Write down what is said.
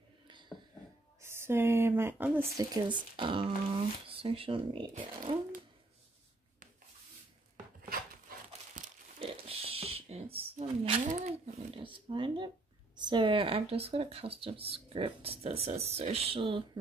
So my other stickers are social media, which is somewhere. Let me just find it. So I've just got a custom script that says social